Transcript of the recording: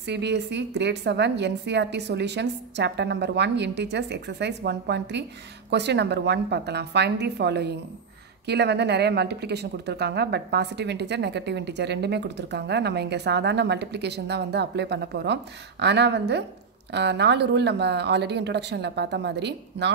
CBSE Grade 7 NCERT Solutions Chapter number 1 Integers Exercise 1.3 question number 1 பார்க்கலாம். Find the following. கீழே வந்து நிறைய multiplication கொடுத்துருக்காங்க. But positive integer, negative integer ரெண்டுமே கொடுத்துருக்காங்க. நம்ம இங்கே சாதாரண மல்டிப்ளிகேஷன் தான் வந்து அப்ளை பண்ண போகிறோம். ஆனால் வந்து நாலு ரூல் நம்ம ஆல்ரெடி இன்ட்ரொடக்ஷனில் பார்த்த மாதிரி.